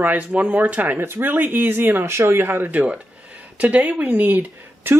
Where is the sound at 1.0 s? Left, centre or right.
Right.